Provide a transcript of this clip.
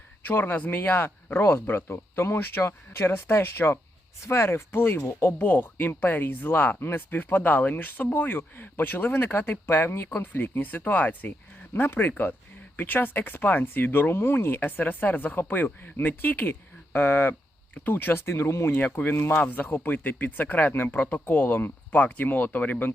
Чорна змія розбрату, тому що через те, що сфери впливу обох імперій зла не співпадали між собою, почали виникати певні конфліктні ситуації. Наприклад, під час експансії до Румунії СРСР захопив не тільки ту частину Румунії, яку він мав захопити під секретним протоколом в пакті Молотова-Ріббентропа.